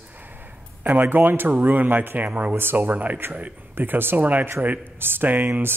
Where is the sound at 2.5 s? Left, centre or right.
Right.